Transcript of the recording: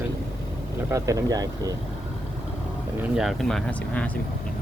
แล้วก็เติมน้ำยาอีกที ตอนนี้น้ำยาขึ้นมา55 56นะครับ